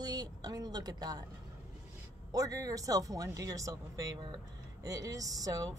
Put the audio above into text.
I mean, look at that. Order yourself one, do yourself a favor. It is so